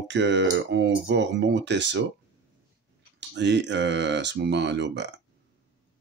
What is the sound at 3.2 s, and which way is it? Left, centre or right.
Speech, right.